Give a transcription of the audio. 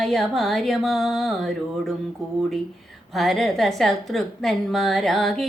ഭാര്യമാരോടും കൂടി ഭരതശത്രുഘ്നന്മാരാകെ.